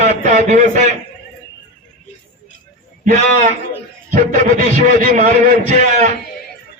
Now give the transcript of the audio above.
आजचा हा दिवस आहे. या छत्रपती शिवाजी महाराजांच्या.